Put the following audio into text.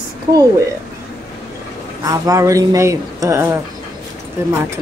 Cool Whip. I've already made my.